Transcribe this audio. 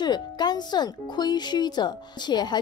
是肝肾亏虚者，而且还。